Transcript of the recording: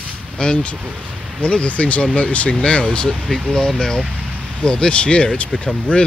And one of the things I'm noticing now is that people are now, well, this year it's become really